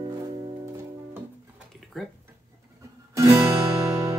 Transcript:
Get a grip.